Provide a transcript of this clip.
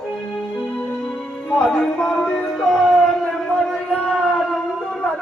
10 మందితో నెమ్మదిగా.